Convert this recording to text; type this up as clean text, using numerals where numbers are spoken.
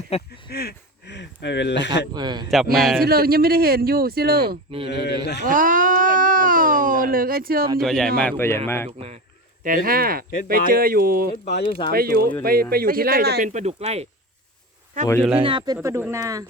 ไม่เป็นไร นะครับเออ จับมา ไงสิเลิงยังไม่ได้เห็นอยู่สิเลิง นี่นี่นี่ ว้าวเหลือไอ้เชื่อม ตัวใหญ่มากตัวใหญ่มาก ปลาดุกนาแต่ถ้าไปเจออยู่ เฮ็ดปลาอยู่สาม ไปอยู่ ตัว ไปอยู่ที่ไร่จะเป็นปลาดุกไร่ ถ้าอยู่ที่นาเป็นปลาดุกนา